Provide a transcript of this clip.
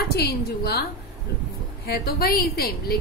Change हुआ है तो वही सेम, लेकिन।